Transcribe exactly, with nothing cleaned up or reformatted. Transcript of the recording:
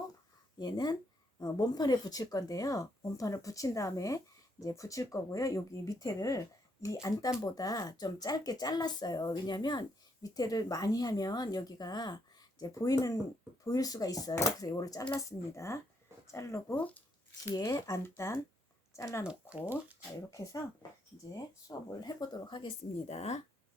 얘는 어, 몸판에 붙일 건데요. 몸판을 붙인 다음에 이제 붙일 거고요. 여기 밑에를 이 안단보다 좀 짧게 잘랐어요. 왜냐면 밑에를 많이 하면 여기가 이제 보이는, 보일 수가 있어요. 그래서 이거를 잘랐습니다. 자르고 뒤에 안단 잘라놓고, 자, 이렇게 해서 이제 수업을 해보도록 하겠습니다.